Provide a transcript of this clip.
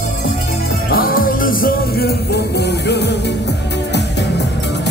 Alle zorgen vervlogen.